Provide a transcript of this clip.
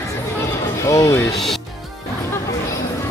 Holy sh.